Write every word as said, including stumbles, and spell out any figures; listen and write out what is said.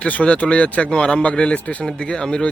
সোজা চলে যাচ্ছে একদম আরামবাগ রেল স্টেশনের দিকে। আমি রয়েছি।